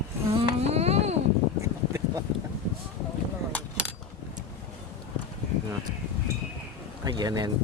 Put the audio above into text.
อืม ให้กี่คะแนน?